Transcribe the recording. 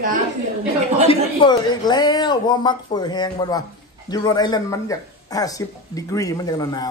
ກິນເຝີອີກແລ້ວ ເພາະມັກເຝີແຮງ ເພິ່ນວ່າ ຢູ່ໂຣດໄອແລນມັນຢາກ 50 ດີກຣີ ມັນຢາກໜາ